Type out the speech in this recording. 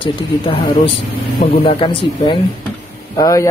Jadi kita harus menggunakan SeaBank.